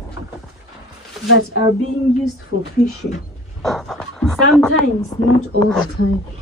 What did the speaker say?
that are being used for fishing. Sometimes, not all the time.